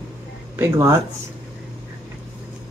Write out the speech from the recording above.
Big Lots.